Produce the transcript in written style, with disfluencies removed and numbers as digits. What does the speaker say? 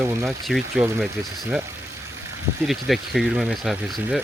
Bulunan Çivitçioğlu Medresesi'ne 1-2 dakika yürüme mesafesinde.